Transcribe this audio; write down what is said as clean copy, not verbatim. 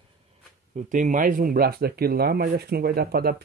Eu tenho mais um braço daquele lá, mas acho que não vai dar para adaptar.